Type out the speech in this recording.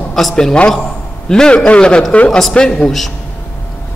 aspect noir, le Oil Red O, aspect rouge.